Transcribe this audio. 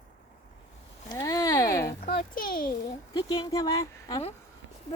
เออ โคชี่ คือเก่งแท้วะอ่ะ